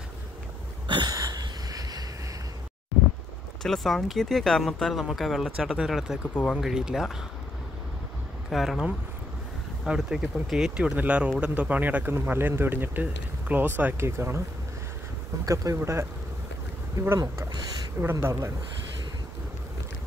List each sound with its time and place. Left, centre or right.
0.8 s dog: right
1.1 s a sound: right
3.6 s speech: centre
6.3 s speech: centre
6.6 s speech: centre
8.5 s speech: centre
9.8 s speech: centre
10.8 s speech: centre; by 14.4 s right
15.4 s speech: right
18.2 s speech: right